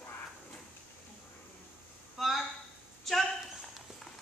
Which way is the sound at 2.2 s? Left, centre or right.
Centre.